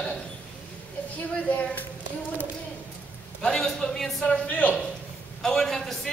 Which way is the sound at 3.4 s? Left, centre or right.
Centre.